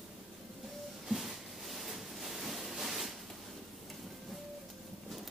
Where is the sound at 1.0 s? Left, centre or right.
Centre.